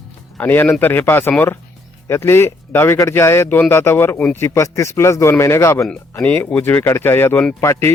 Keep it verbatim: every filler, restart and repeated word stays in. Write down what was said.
आणि यानंतर हे पहा समोर, यातली डावीकडची आहे दोन दातावर, उंची पस्तीस प्लस, दोन महिने गाभण आणि उजवीकडच्या या दोन पाठी.